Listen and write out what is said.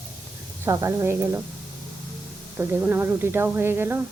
সকাল হয়ে গেল। তো দেখুন আমার রুটিটাও হয়ে গেল।